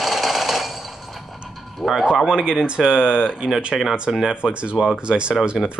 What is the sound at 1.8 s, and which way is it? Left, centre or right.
Speech, centre.